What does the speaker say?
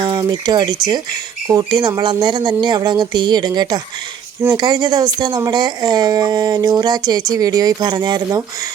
മിറ്റം അടിച്ച് കൂട്ടി നമ്മൾ അന്നേരം തന്നെ അവിടെ അങ്ങ് തീയിടും കേട്ടോ. ഇന്ന് കഴിഞ്ഞ ദിവസത്തെ നമ്മുടെ നൂറ ചേച്ചി വീഡിയോയിൽ പറഞ്ഞായിരുന്നു.